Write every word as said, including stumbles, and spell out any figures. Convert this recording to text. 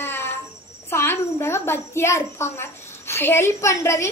சாமி கும்பிட்டாங்க, பக்தியாக இருப்பாங்க. ஹெல்ப் பண்ணுறது.